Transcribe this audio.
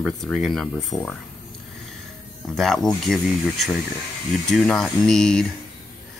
Number 3 and number 4. That will give you your trigger. You do not need